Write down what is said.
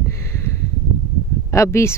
अभी।